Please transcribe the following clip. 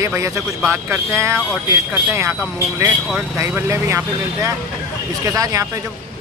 ये भैया से कुछ बात करते हैं और टेस्ट करते हैं यहाँ का मूंगलेट और दही बल्ले भी यहाँ पे मिलते हैं। इसके साथ यहाँ पे जो